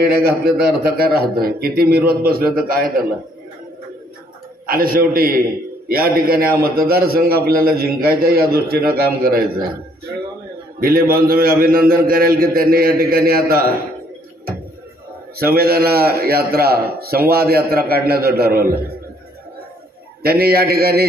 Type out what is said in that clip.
घातले तर अर्थ काय राहतोय? किती मिरवत बसले तर काय त्याला? आणि शेवटी या ठिकाणी हा मतदारसंघ आपल्याला जिंकायचा या दृष्टीनं काम करायचं आहे. दिलीप भाऊंचं मी अभिनंदन करेल की त्यांनी या ठिकाणी आता संवेदना यात्रा, संवाद यात्रा काढण्याचं ठरवलं. त्यांनी या ठिकाणी.